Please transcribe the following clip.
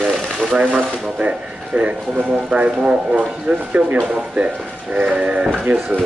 ございますので、この問題も非常に興味を持って、ニュース。